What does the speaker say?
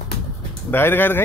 दिखाई दिखाई दिखाई।